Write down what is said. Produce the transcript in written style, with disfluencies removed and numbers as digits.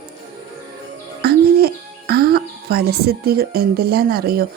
അങ്ങനെ ആ ഫലസിദ്ധികൾ എന്തെല്ലാമെന്നറിയോ?